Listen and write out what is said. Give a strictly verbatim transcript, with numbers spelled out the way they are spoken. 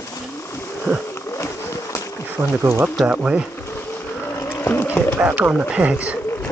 Huh. Be fun to go up that way. Okay, back on the pegs.